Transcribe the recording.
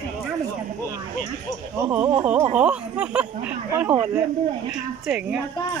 หน้าเหมือนกันตายนะ โอ้โห โอ้โห โอ้โห โคตรโหดเลย ด้วยนะคะ เจ๋งอะ แล้วก็